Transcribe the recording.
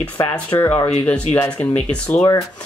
It faster, or you guys can make it slower.